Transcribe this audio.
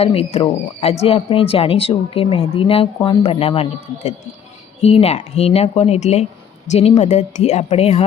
મિત્રો, આજે આપણે જાણીશું કે મહેંદીના કોન બનાવવાની પદ્ધતિ. હિના કોન એટલે જેની મદદથી આપણે.